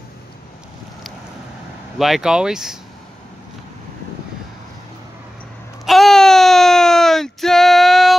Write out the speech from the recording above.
Like always, until